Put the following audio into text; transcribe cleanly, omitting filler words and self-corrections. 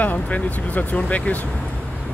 Und wenn die Zivilisation weg ist,